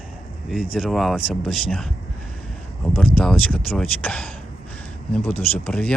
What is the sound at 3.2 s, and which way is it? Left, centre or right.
Speech, centre.